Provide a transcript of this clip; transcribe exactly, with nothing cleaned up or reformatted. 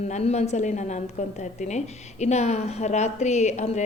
ನನ್ನ ಮನಸ್ಸಲ್ಲಿ ನಾನು ಅಂದ್ಕೊತಾ ಇರ್ತೀನಿ. ಇನ್ನು ರಾತ್ರಿ ಅಂದರೆ.